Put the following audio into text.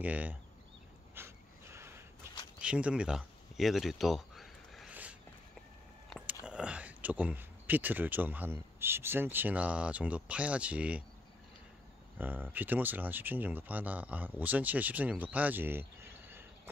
게 힘듭니다. 얘들이 또 조금 피트를 좀 한 10cm나 정도 파야지, 피트모스를 한 10cm 정도 파나, 한 5cm에 10cm 정도 파야지.